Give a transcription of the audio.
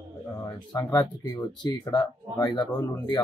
సంక్రాంతికి వచ్చి ఇక్కడ ఒక 5-6 రోజులు ఉండి.